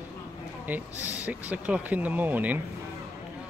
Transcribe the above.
It's 6 o'clock in the morning.